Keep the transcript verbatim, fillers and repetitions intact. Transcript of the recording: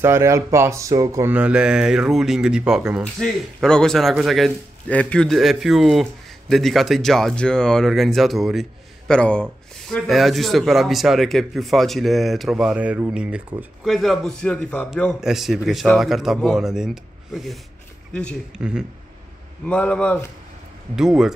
Stare al passo con le- il ruling di Pokémon. Sì. Però questa è una cosa che è più, è più dedicata ai judge o agli organizzatori. Però Questa è giusto per avvisare che è più facile trovare ruling e cose. Questa è la bustina di Fabio. Eh sì, perché c'ha la carta buona dentro. Perché? Dici? Mhm. Ma la ma Due.